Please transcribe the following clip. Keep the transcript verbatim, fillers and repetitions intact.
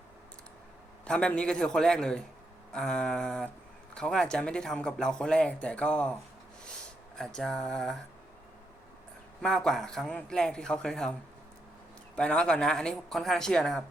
ทำแบบนี้กับเธอคนแรกเลยอ่าเขาก็อาจจะไม่ได้ทำกับเราคนแรก แต่ก็อาจจะมากกว่าครั้งแรกที่เขาเคยทำไปนอนก่อนนะ อันนี้ค่อนข้างเชื่อนะครับ